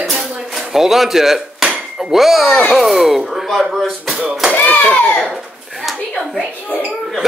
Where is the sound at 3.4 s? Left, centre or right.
Centre.